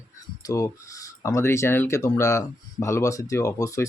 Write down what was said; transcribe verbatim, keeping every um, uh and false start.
তো আমাদের এই চ্যানেলকে তোমরা ভালোবাসা দিয়ে অবশ্যই।